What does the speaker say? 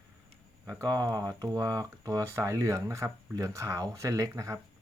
แล้วก็ตัวสายเหลืองนะครับ เหลืองขาวเส้นเล็กนะครับ